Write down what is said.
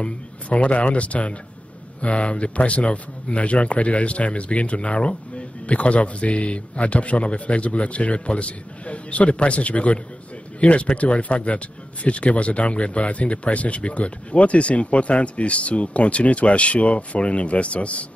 From what I understand, the pricing of Nigerian credit at this time is beginning to narrow because of the adoption of a flexible exchange rate policy. So the pricing should be good, irrespective of the fact that Fitch gave us a downgrade, but I think the pricing should be good. What is important is to continue to assure foreign investors.